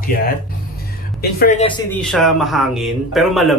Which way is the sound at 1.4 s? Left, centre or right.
Left.